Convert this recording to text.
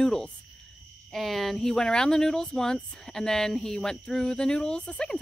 Noodles. And he went around the noodles once, and then he went through the noodles a second